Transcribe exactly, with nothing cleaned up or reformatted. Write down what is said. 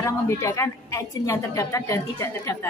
Membedakan agent yang terdaftar dan tidak terdaftar.